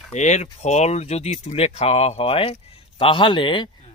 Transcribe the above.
এর ফল যদি তুলে খাওয়া হয় তাহলে।